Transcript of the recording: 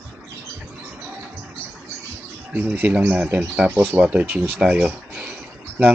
Linisin lang natin. Tapos water change tayo ng